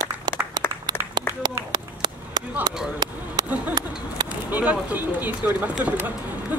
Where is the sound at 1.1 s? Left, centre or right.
Right.